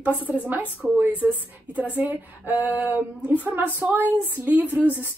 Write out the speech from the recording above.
Possa trazer mais coisas e trazer informações, livros,